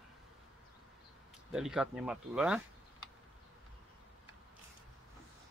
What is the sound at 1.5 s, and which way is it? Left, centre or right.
Speech, centre.